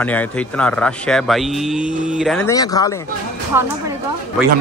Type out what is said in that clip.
खाने आए थे, इतना रश है भाई, रहने दें या खा लें? खाना पड़ेगा भाई। हम।